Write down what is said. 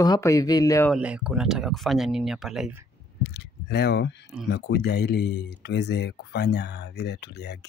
Hapa hivi leo, like, unataka kufanya nini hapa live? Leo tumekuja ili tuweze kufanya vile tuliagiza.